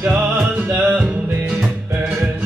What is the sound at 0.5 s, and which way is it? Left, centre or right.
Music, right.